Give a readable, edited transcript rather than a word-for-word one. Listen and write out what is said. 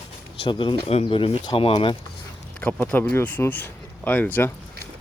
Çadırın ön bölümü tamamen kapatabiliyorsunuz. Ayrıca